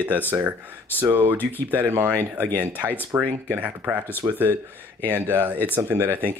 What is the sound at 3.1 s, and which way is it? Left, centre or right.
Speech, right.